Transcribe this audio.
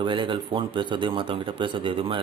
வேலைகள், ஃபோன் பேசுறது, மற்றவங்ககிட்ட பேசுறது எதுவுமே.